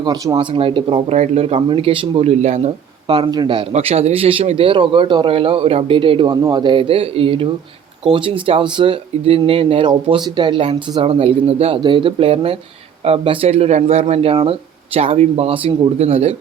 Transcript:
കുറച്ച് മാസങ്ങളായിട്ട് പ്രോപ്പറായിട്ടുള്ളൊരു കമ്മ്യൂണിക്കേഷൻ പോലും ഇല്ല എന്ന് പറഞ്ഞിട്ടുണ്ടായിരുന്നു. പക്ഷേ അതിനുശേഷം ഇതേ റോബർട്ട് ടോറേലോ ഒരു അപ്ഡേറ്റ് ആയിട്ട് വന്നു. അതായത് ഈ ഒരു കോച്ചിങ് സ്റ്റാഫ്സ് ഇതിനെ നേരെ ഓപ്പോസിറ്റ് ആയിട്ടുള്ള ആൻസേഴ്സാണ് നൽകുന്നത്. അതായത് പ്ലെയറിന് ബെസ്റ്റ് ആയിട്ടുള്ളൊരു എൻവയറമെൻറ്റാണ് ചാവിയും ബാസിയും കൊടുക്കുന്നത്.